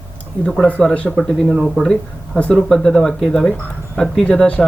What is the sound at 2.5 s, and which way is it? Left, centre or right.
A man's voice, centre.